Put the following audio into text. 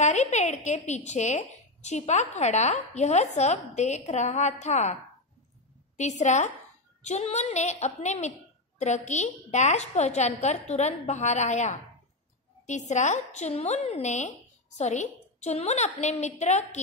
पेड़ के पीछे छिपा खड़ा यह सब देख रहा था। तीसरा, चुनमुन ने अपने मित्र की डैश पहचान कर तुरंत बाहर आया। तीसरा, चुनमुन अपने मित्र की।